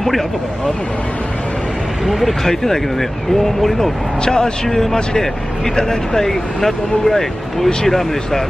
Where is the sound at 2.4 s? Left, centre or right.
Centre.